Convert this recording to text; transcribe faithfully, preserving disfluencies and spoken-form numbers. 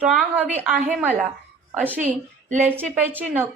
Strong हवी आहे मला, अशी लेचीपेची नको.